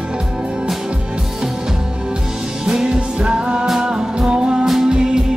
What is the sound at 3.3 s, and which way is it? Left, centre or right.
Music, right.